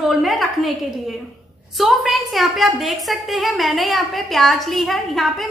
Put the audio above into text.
में रखने के लिए। सो फ्रेंड्स, यहाँ पे आप देख सकते हैं मैंने यहाँ पे प्याज ली है। यहाँ पे।